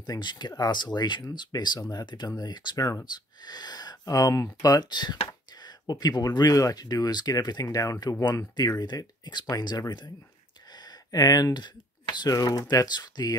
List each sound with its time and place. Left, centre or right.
0.0 s speech: left